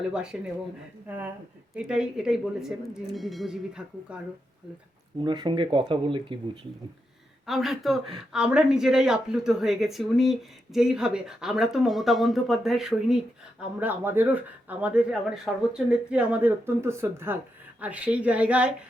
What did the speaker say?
ভালোবাসেন এবং এটাই বলেছেন যে উনি দীর্ঘজীবী থাকুক, আরও ভালো থাকুক। ওনার সঙ্গে কথা বলে কি বুঝলেন? আমরা নিজেরাই আপ্লুত হয়ে গেছি। উনি যেইভাবে, আমরা তো মমতা বন্দ্যোপাধ্যায়ের সৈনিক, আমাদের সর্বোচ্চ নেত্রী আমাদের অত্যন্ত শ্রদ্ধার, আর সেই জায়গায়।